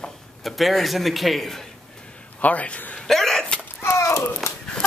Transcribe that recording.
The bear is in the cave. All right, there it is! Oh!